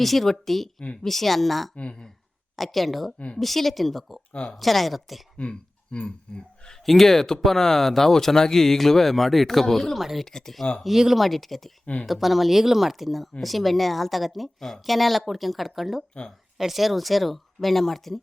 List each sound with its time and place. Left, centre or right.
0.0 s speech: centre
1.7 s speech: left
2.6 s speech: centre
5.4 s speech: left
6.8 s speech: centre
10.8 s speech: centre